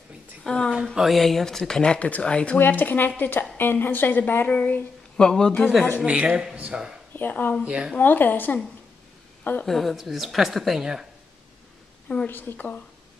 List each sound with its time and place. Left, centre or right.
0.4 s a man's voice: centre
1.6 s speech: centre
2.6 s a woman's voice: left
5.1 s a man's voice: centre
5.9 s speech: centre
7.2 s a woman's voice: left
7.6 s speech: centre
8.0 s a woman's voice: left
9.7 s a woman's voice: centre
12.3 s a woman's voice: left